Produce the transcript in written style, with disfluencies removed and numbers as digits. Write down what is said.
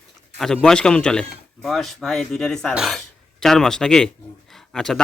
আচ্ছা, বয়স কেমন চলে? বয়স ভাই দুইটারই 4 মাস। 4 মাস নাকি? আচ্ছা।